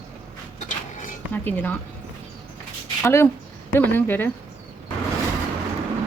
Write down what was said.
น่ากินอยู่เนาะ อ๋อลืมอันนึงเดี๋ยวเด้อ